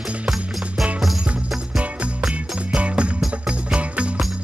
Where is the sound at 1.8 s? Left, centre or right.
Right.